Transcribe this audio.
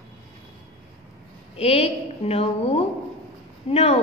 1 9 9.